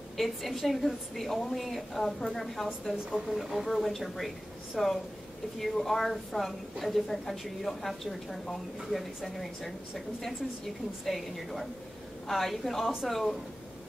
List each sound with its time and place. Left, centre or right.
0.2 s a woman's voice: centre
3.1 s a woman's voice: centre